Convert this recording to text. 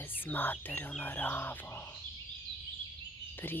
Z materjo naravo. Pri.